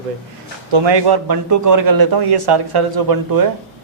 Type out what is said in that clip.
तो मैं एक बार 1-2 कवर कर लेता हूँ। ये सारे के सारे जो 1-2 है।